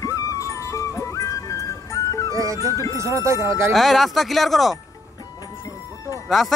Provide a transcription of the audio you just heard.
এই রাস্তা ক্লিয়ার করো, রাস্তা।